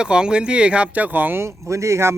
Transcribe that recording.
จ้าของพื้นที่ครับ เจ้าของพื้นที่ครับ